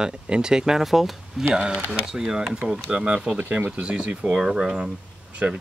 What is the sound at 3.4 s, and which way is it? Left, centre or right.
Speech, right.